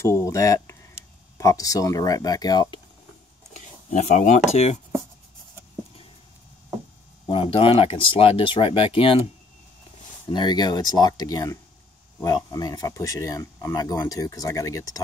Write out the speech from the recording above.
Tool that, pop the cylinder right back out. And if I want to, when I'm done, I can slide this right back in, and there you go, it's locked again. Well, I mean, if I push it in, I'm not going to because I got to get the